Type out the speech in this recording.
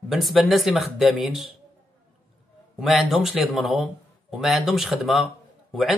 بالنسبة للناس اللي ما خدامينش وما عندهمش اللي يضمنهم وما عندهمش خدمة.